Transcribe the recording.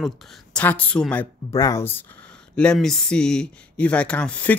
To tattoo my brows. Let me see if I can fix.